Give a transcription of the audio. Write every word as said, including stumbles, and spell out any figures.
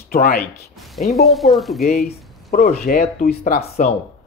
Strike. Em bom português, Projeto Extração.